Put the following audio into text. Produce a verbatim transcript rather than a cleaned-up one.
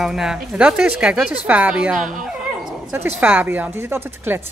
Fauna. Dat is, kijk, dat is Fabian. Dat is Fabian, die zit altijd te kletsen.